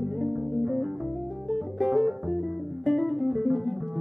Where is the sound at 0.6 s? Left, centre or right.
Centre.